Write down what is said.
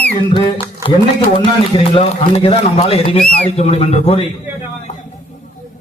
என்று என்னைக்கு ஒன்னா நிக்கிறீங்களோ அன்னைக்குதான் நம்மளால எதுவுமே சாதிக்க முடியும் என்று கூறி.